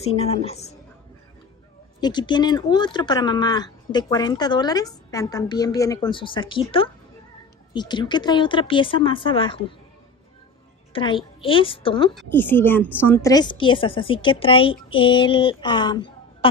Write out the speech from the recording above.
Así nada más. Y aquí tienen otro para mamá de $40. Vean, también viene con su saquito. Y creo que trae otra pieza más abajo. Trae esto. Y si vean, son tres piezas. Así que trae el